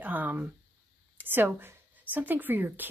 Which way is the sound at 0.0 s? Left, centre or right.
Right.